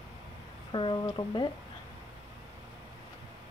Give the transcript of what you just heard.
for a little bit.